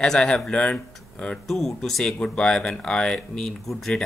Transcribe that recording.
As I have learned too to say goodbye when I mean good riddance.